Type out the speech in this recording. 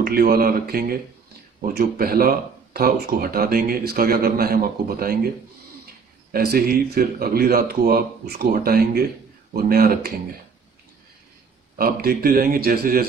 गुठली वाला रखेंगे और जो पहला था उसको हटा देंगे। इसका क्या करना है हम आपको बताएंगे। ऐसे ही फिर अगली रात को आप उसको हटाएंगे और नया रखेंगे। आप देखते जाएंगे जैसे जैसे।